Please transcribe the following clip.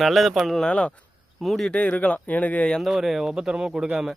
நல்லது பண்ணலனாலும் மூடிட்டே இருக்கலாம், எனக்கு எந்த ஒரு உபத்திரமும் கொடுக்காம.